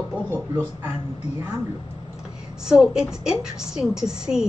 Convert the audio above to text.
Ojo, los anti-AMLO. So it's interesting to see.